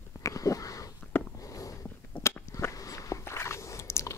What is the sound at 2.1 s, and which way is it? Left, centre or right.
Biting, left.